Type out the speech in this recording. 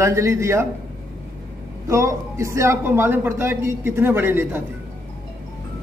श्रद्धांजलि दिया। तो इससे आपको मालूम पड़ता है कि कितने बड़े नेता थे।